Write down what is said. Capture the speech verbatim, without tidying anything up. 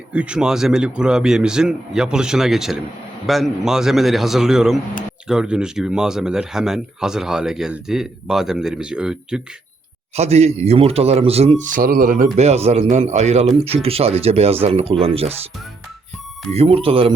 Üç malzemeli kurabiyemizin yapılışına geçelim. Ben malzemeleri hazırlıyorum. Gördüğünüz gibi malzemeler hemen hazır hale geldi. Bademlerimizi öğüttük. Hadi yumurtalarımızın sarılarını beyazlarından ayıralım. Çünkü sadece beyazlarını kullanacağız. Yumurtalarımızı